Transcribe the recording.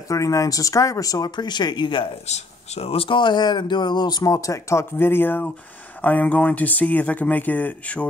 39 subscribers, so I appreciate you guys. So let's go ahead and do a little small tech talk video. I am going to see if I can make it short.